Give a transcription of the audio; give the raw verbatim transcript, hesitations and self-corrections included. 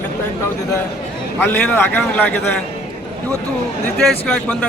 ಎಂತ ಇಂಥದ್ದಿದೆ, ಅಲ್ಲೇನೋ ಹಗರಣಗಳಾಗಿದೆ. ಇವತ್ತು ನಿರ್ದೇಶಕರಾಗಿ ಬಂದಾಗ.